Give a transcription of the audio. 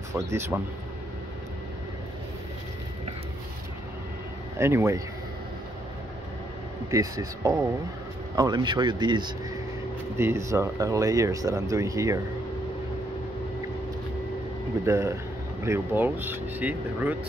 For this one. Anyway, this is all. Oh, let me show you these layers that I'm doing here with the little balls. You see the roots.